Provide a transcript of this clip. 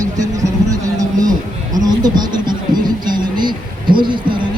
Oxygen సరఫరా చేయడంలో మన వంతు పాత్ర మనం పోషించాలని, పోషిస్తారని.